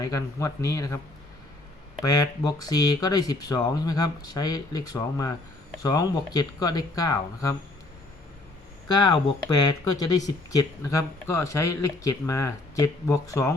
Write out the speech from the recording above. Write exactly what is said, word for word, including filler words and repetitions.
กันงวดนี้นะครับแปดบวกสี่ก็ได้ สิบสอง ใช่ไหมครับ ใช้เลข สอง มาสองบวกเจ็ดก็ได้ เก้า นะครับเก้าบวกแปดก็จะได้ สิบเจ็ด นะครับ ก็ใช้เลข เจ็ด มาเจ็ดบวกสอง